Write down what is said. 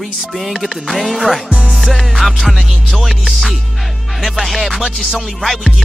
Respin, get the name right. I'm tryna enjoy this shit. Never had much, it's only right we get.